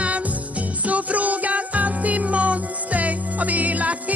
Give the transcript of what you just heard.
Så frågar alltid Måns dig av hela.